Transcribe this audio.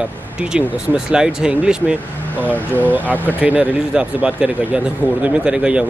Teaching, उसमें slides हैं English में और जो आपका ट्रेनर रिलीज आपसे बात करेगा या तो वो उर्दू में करेगा या।